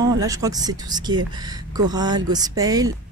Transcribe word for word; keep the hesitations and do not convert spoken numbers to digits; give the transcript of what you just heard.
Là, je crois que c'est tout ce qui est choral, gospel.